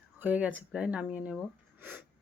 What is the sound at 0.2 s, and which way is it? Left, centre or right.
Speech, centre.